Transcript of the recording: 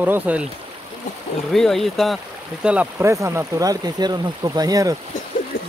El río, ahí está la presa natural que hicieron los compañeros.